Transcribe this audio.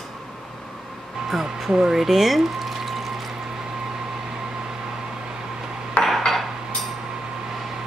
I'll pour it in.